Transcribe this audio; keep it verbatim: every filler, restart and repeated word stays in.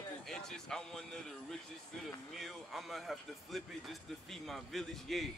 Inches, I'm one of the richest to the meal. I'ma have to flip it just to feed my village, yeah.